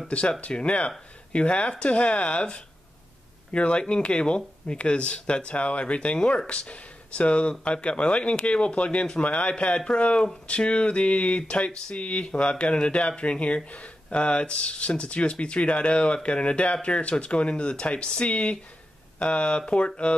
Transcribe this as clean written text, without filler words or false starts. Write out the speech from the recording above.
This up to. Now, you have to have your lightning cable because that's how everything works. So I've got my lightning cable plugged in from my iPad Pro to the Type-C. Well, I've got an adapter in here. Since it's USB 3.0, I've got an adapter, so it's going into the Type-C port of